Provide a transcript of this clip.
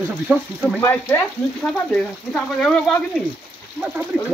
Eu já vi só assim também. Mas é assim que safadeira. Assim safadeira eu gosto de mim. Mas tá brincando.